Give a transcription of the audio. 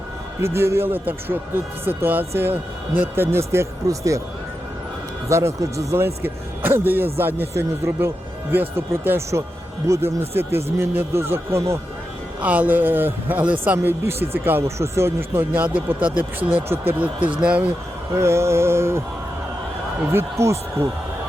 Пред'явили, так що тут ситуація не з тих простих. Зараз хоч Зеленський дає заднє, сьогодні зробив виступ про те, що буде вносити зміни до закону. Але саме більше цікаво, що сьогоднішнього дня депутати пішли на 4-тижневу відпустку.